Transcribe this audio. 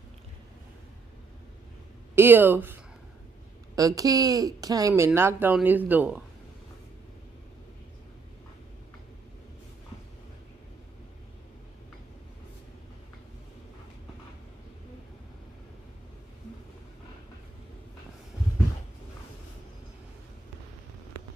If a kid came and knocked on this door,